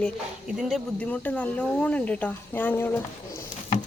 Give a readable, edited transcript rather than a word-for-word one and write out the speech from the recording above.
ഇതിന്റെ ബുദ്ധിമുട്ട് നല്ലോണം ഉണ്ട് കേട്ടോ. ഞാഞ്ഞൂള്.